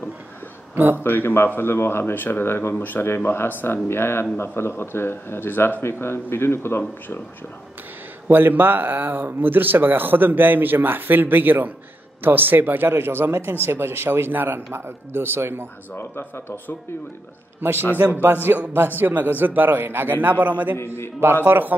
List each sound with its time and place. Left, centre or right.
0.9 s speech: left
8.3 s speech: right
16.0 s speech: left
17.6 s a man's voice: right
20.7 s speech: left
21.5 s speech: right